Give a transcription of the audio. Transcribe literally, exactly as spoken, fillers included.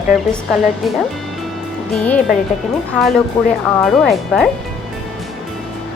Water base colour দিলাম, দিয়ে এবার এটাকে আমি ভালো করে আরও একবার।